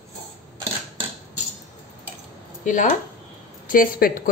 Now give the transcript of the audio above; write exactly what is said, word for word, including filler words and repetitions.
ఇలా చేసి పెట్టుకో.